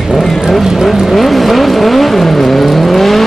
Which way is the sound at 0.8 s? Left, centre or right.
Centre.